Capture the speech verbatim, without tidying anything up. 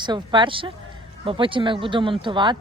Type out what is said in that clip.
Все вперше, бо потім, як буду монтувати.